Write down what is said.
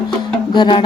गराडा.